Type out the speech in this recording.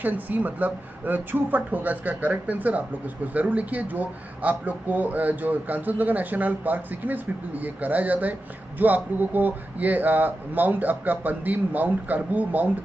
सी मतलब छूफट होगा इसका करेक्ट आंसर। आप लोग इसको जरूर लिखिए। जो आप लोग को जो Kanchenjunga national park Sikkimese people ये कराया जाता है, जो आप लोगों को ये माउंट आपका पंदीम, माउंट करबू, माउंट।